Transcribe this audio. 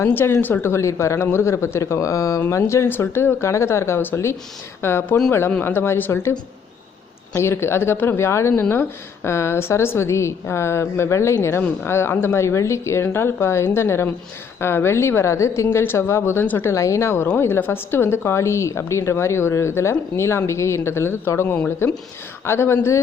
மஞ்சள்னு சொல்லிட்டு சொல்லியிருப்பார். ஆனால் முருகரை பொறுத்த வரைக்கும் மஞ்சள்னு சொல்லிட்டு கனகதாரகாவை சொல்லி பொன்வளம் அந்த மாதிரி சொல்லிட்டு இருக்குது. அதுக்கப்புறம் வியாழன்னா சரஸ்வதி, வெள்ளை நிறம், அந்த மாதிரி. வெள்ளி என்றால் எந்த நிறம்? வெள்ளி வராது. திங்கள், செவ்வாய், புதன் சொல்லிட்டு லைனாக வரும். இதில் ஃபஸ்ட்டு வந்து காளி அப்படின்ற மாதிரி ஒரு இதில் நீலாம்பிகை என்றதுலேருந்து தொடங்கும் உங்களுக்கு. அதை வந்து.